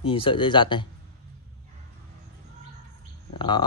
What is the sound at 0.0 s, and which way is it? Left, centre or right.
Speech, left.